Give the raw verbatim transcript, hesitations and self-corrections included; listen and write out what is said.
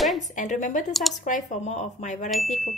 Friends, and remember to subscribe for more of my variety cooking.